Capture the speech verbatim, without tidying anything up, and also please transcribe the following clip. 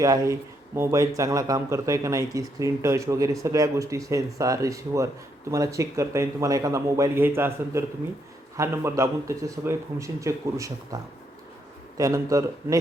आहे, मोबाईल चांगला काम करतो आहे का नाही, ती स्क्रीन टच वगैरे सगळ्या गोष्टी, सेन्सार, रिसिव्हर तुम्हाला चेक करता येईल. तुम्हाला एखादा मोबाईल घ्यायचा असेल तर तुम्ही हा नंबर दाबून त्याचे सगळे फंक्शन चेक करू शकता. त्यानंतर नेक्स्ट.